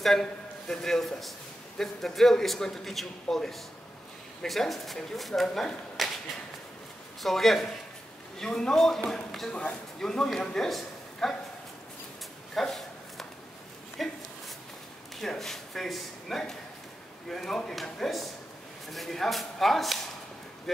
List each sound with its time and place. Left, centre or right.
0.0 s a man's voice: centre
7.2 s a man's voice: centre
8.4 s a man's voice: centre
9.5 s speech: left
9.9 s a man's voice: centre
10.7 s a sound: centre
12.5 s a sound: centre
14.0 s a man's voice: centre